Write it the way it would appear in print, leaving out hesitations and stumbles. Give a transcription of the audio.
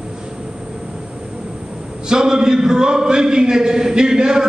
Some of you grew up thinking that you'd never